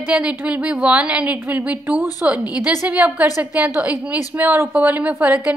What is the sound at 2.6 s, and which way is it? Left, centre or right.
A woman's voice, right.